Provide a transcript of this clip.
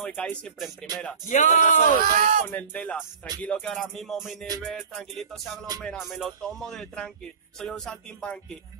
Y caí siempre en primera. ¡Dios! Con el Dela, tranquilo que ahora mismo mi nivel, tranquilito se aglomera, me lo tomo de tranqui, soy un saltimbanqui.